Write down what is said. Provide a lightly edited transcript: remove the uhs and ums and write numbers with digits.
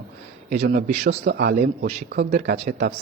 এজন্য বিশ্বস্ত আলেম ও শিক্ষকদের কাছে।